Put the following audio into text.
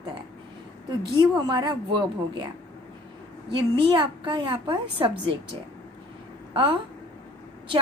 है। तो गिव हमारा वर्ब हो गया, ये मी आपका यहाँ पर सब्जेक्ट है। अ।